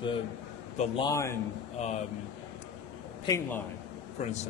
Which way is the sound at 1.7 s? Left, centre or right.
Left.